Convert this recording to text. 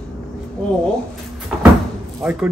Or I could